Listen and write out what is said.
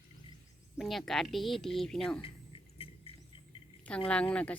บรรยากาศดีดีพี่น้อง ทางหลังนะก็